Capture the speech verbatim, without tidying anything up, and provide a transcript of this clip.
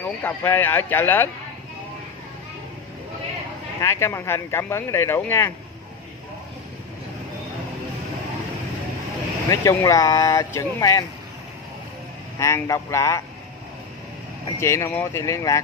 Uống cà phê ở chợ lớn. Hai cái màn hình cảm ứng đầy đủ nha. Nói chung là chuẩn men, hàng độc lạ. Anh chị nào mua thì liên lạc.